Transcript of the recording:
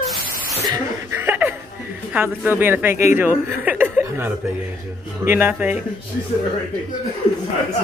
How's it feel being a fake angel? I'm not a fake angel. You're not fake?